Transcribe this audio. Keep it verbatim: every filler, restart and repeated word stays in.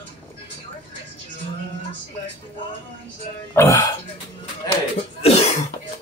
Hey.